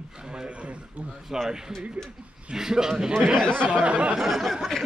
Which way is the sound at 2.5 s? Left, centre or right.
Centre.